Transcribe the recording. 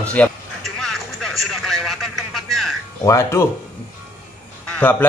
Siap. Cuma aku sudah kelewatan tempatnya. Waduh. Bablas.